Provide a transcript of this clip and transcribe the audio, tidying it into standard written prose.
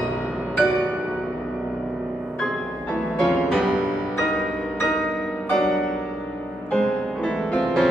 (no speech)